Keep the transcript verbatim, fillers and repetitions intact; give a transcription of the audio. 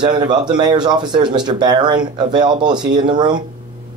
Representative of the mayor's office there? Is Mister Barron available? Is he in the room?